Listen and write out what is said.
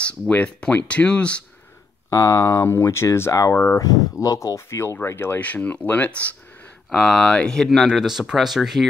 With 0.2s, which is our local field regulation limits. Hidden under the suppressor here.